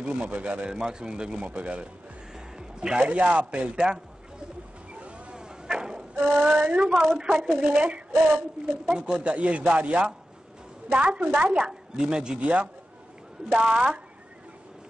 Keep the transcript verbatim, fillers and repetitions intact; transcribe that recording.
Glumă pe care, maximum de glumă pe care. Daria Peltea? Uh, nu vă aud foarte bine. Uh, Nu contează. Ești Daria? Da, sunt Daria. Din Medgidia? Da.